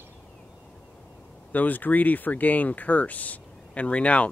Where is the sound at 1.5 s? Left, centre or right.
Left.